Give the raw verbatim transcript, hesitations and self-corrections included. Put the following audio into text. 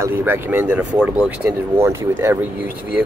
Highly recommend an affordable extended warranty with every used vehicle.